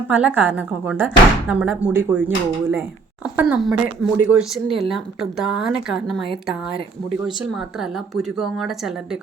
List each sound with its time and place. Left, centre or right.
0.1 s speech: centre